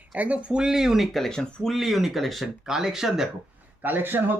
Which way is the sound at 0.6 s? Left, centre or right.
Centre.